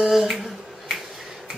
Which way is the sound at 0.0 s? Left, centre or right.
Centre.